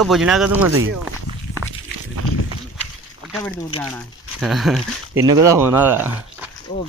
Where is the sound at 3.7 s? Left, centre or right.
Centre.